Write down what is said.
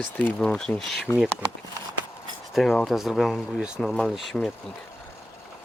Czysty i wyłącznie śmietnik. Z tego auta zrobiony jest normalny śmietnik.